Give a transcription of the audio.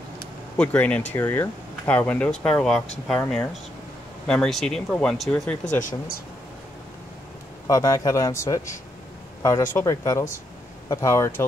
Wood grain interior, power windows, power locks, and power mirrors. Memory seating for 1, 2, or 3 positions. Automatic headlamp switch, power adjustable brake pedals, a power tilt.